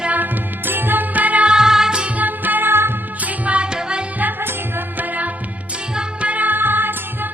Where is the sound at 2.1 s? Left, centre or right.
Right.